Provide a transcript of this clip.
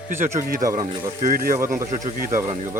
Bize çok iyi davranıyorlar. Köylüye, vatandaşa çok iyi davranıyorlar.